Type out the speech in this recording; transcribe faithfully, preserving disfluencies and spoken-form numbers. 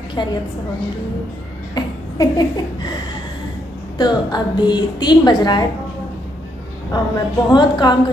खैरियत से होंगी। तो अभी तीन बज रहा है और मैं बहुत काम कर।